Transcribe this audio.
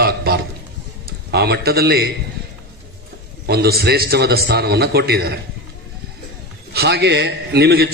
ಹಾಕಬಾರ್ದು. ಆ ಮಟ್ಟದಲ್ಲಿ ಒಂದು ಶ್ರೇಷ್ಠವಾದ ಸ್ಥಾನವನ್ನು ಕೊಟ್ಟಿದ್ದಾರೆ. ಹಾಗೆ ನಿಮಗೆ.